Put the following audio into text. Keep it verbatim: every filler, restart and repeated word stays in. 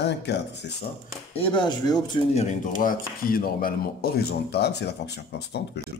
un, quatre, c'est ça. Et bien, je vais obtenir une droite qui est normalement horizontale, c'est la fonction constante que je